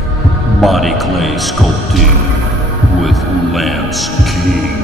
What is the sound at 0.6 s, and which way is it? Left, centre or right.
Speech, centre.